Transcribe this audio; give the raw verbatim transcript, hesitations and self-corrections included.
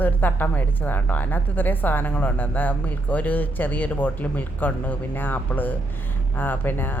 ഒരു തട്ടം മേടിച്ചതാണ് കേട്ടോ. അതിനകത്ത് ഇത്രയും സാധനങ്ങളുണ്ട്. എന്താ മിൽക്ക്, ഒരു ചെറിയൊരു ബോട്ടിൽ മിൽക്കുണ്ട്, പിന്നെ ആപ്പിള്, പിന്നെ.